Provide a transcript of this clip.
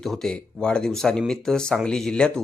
होते. वाढदिवसानिमित्त सांगली जिल्ह्यातून.